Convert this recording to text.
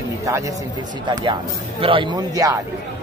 L'Italia e sentirsi italiano, però i mondiali.